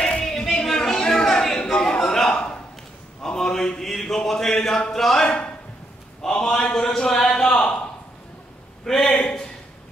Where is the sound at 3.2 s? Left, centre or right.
Centre.